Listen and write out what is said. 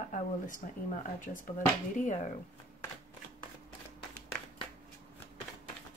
I will list my email address below the video.